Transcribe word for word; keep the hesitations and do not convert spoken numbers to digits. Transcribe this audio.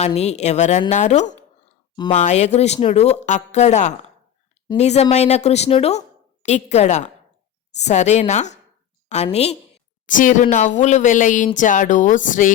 అని ఎవరన్నారు? మాయకృష్ణుడు అక్కడ, నిజమైన కృష్ణుడు ఇక్కడ, సరేనా అని చిరునవ్వులు వెలయించాడు శ్రీ.